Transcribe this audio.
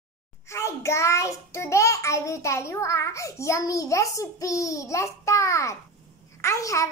Hi guys, today I will tell you a yummy recipe. Let's start. I have